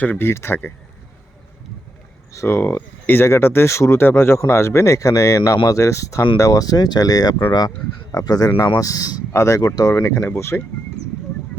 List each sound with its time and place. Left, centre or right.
0.0 s speech: left
2.3 s speech: left
2.6 s speech: left
9.3 s speech: left
10.0 s speech: left